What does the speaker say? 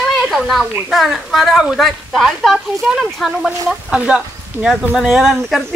વયા જાવ, ના આવવું હોય. ના ના, મારે આવું થાય. તો હાલતા થઈ જાવ ને આમ છાનું મનીના. આમ જા, ત્યાં તો મને હેરાન કરતી.